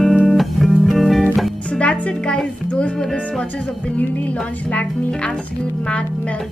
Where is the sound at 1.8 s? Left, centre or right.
Left.